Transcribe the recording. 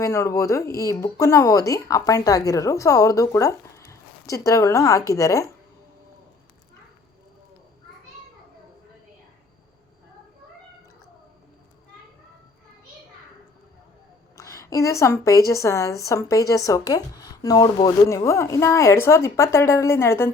ನೋಡ್ಬೋದು, ಈ ಬುಕ್ಕನ್ನು ಓದಿ ಅಪಾಯಿಂಟ್ ಆಗಿರೋರು. ಸೊ ಅವ್ರದ್ದು ಕೂಡ ಚಿತ್ರಗಳನ್ನ ಹಾಕಿದ್ದಾರೆ. ಇದು some pages, okay, ನೋಡ್ಬೋದು ನೀವು. ಇನ್ನು 2022ರಲ್ಲಿ ನಡೆದಂಥ.